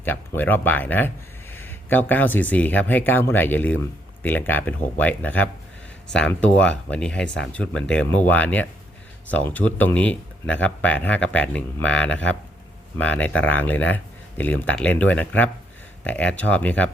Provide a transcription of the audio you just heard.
กับหวยรอบบ่ายนะ 9944 ครับให้ 9 เมื่อไหร่อย่าลืมตีลังกาเป็น 6 ไว้นะครับ 3 ตัววันนี้ให้ 3 ชุดเหมือนเดิมเมื่อวานเนี้ย2ชุดตรงนี้นะครับ 85 กับ 81 มานะครับ มาในตารางเลยนะ อย่าลืมตัดเล่นด้วยนะครับ แต่แอดชอบนี่ครับ